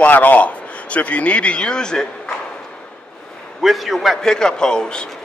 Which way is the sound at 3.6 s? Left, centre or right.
Centre.